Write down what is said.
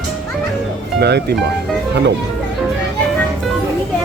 เนื้อไอติมเหรอขนม